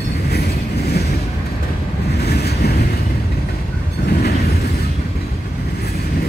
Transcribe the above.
(no speech)